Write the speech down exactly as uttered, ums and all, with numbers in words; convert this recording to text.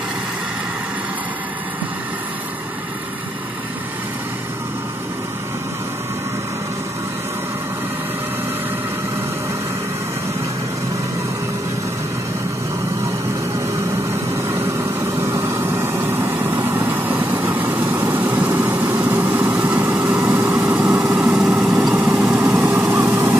(no speech)